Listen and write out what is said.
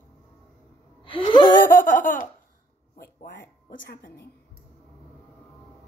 Wait, what? What's happening?